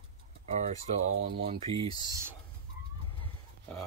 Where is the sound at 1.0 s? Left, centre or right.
Right.